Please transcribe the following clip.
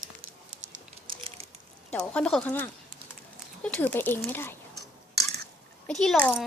เดี๋ยวค่อยไปคนข้างล่าง ถือไปเองไม่ได้ ไปที่รอง